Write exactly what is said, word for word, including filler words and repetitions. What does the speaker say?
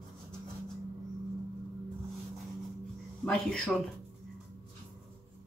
Mache ich schon.